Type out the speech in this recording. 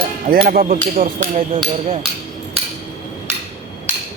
ಅದೇನಪ್ಪ ಭಕ್ತಿ ತೋರಿಸ್ದಂಗೆ ಆಯ್ತು ದೇವ್ರಿಗೆ.